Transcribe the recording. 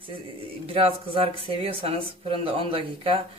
Siz biraz kızarık seviyorsanız fırında 10 dakika.